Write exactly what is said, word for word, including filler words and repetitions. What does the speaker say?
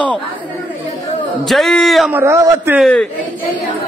Jai Amaravati.